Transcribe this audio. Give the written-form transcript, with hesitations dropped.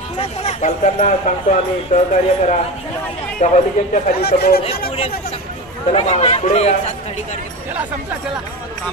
पालकांना सांगतो आम्ही, सहकार्य करा. त्या हॉलिजनच्या खाली समोर. चला, पुढे या. चला, संपला, चला.